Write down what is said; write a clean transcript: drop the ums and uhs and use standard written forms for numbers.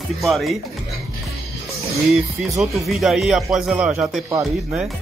De parir. E fiz outro vídeo aí após ela já ter parido, né?